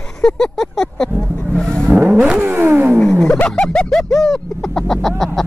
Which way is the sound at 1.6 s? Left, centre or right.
Centre.